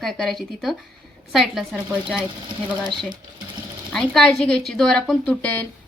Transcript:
काय करायची, तिथं साईडला सरकवायचे आहेत. हे बघा असे. आणि काळजी घ्यायची, दोरा पण तुटेल.